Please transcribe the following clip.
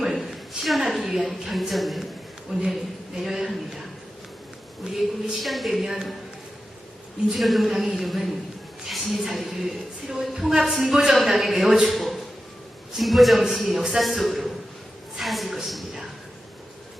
꿈을 실현하기 위한 결정을 오늘 내려야 합니다. 우리의 꿈이 실현되면 민주노동당의 이름은 자신의 자리를 새로운 통합진보정당에 내어주고 진보정치의 역사 속으로 사라질 것입니다.